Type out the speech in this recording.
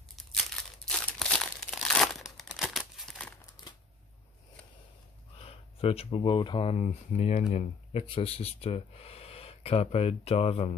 Virtual World Haim Nianyan, Exosister Carpe Divum.